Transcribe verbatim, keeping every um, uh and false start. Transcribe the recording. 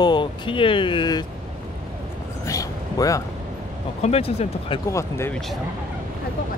어, KL 뭐야? 어, 컨벤션 센터 갈 것 같은데 위치상. 갈 것 같아.